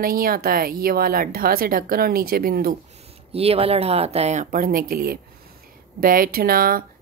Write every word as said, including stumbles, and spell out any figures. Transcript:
नहीं आता है, ये वाला ढ से ढक्कन और नीचे बिंदु, ये वाला ढ आता है यहाँ पढ़ने के लिए। बैठना।